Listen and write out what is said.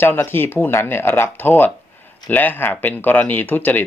จ้าหน้าที่ผู้นั้นเนี่ยรับโทษ และหากเป็นกรณีทุจริต